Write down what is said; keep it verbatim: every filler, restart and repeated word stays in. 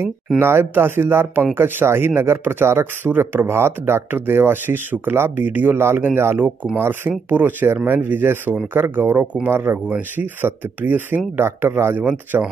नायब तहसीलदार पंकज शाही, नगर प्रचारक सूर्य प्रभात, doctor Devashish Shukla, B D O Lalganj Alok Kumar Singh, पूर्व chairman विजय Sonkar, Gaurav Kumar Raghuvanshi, Satyapriya Singh, doctor Rajwant Chauhan.